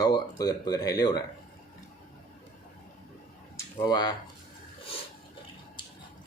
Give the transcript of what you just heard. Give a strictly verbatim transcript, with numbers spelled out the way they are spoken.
เขาเปิดเปิดให้เร็วน่ะ เพราะว่า